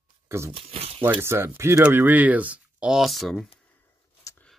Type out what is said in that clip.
Because, like I said, PWE is awesome.